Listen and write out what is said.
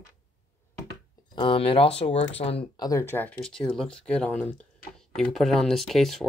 It also works on other tractors too. It looks good on them. You can put it on this Case